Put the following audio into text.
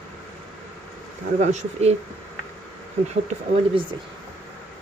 تعالوا بقى نشوف إيه هنحطه في قوالب إزاي.